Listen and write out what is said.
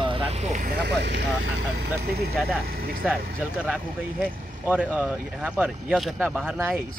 रात को यहाँ पर 10 से भी ज़्यादा रिक्शा जलकर राख हो गई है और यहाँ पर यह घटना बाहर ना आए।